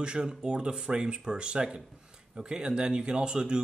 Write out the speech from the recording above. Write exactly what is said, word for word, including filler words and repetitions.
or the frames per second. Okay, and then you can also do